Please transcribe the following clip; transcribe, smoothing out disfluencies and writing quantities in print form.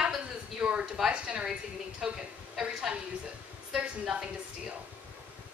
Happens is your device generates a unique token every time you use it. So there's nothing to steal.